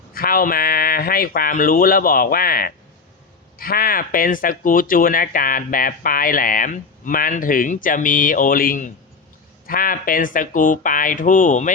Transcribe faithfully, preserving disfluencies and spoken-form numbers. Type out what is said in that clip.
เข้ามาให้ความรู้แล้วบอกว่า ถ้าเป็นสกรูจูนอากาศแบบปลายแหลม มันถึงจะมีโอลิง ถ้าเป็นสกรูปลายทู่ไม่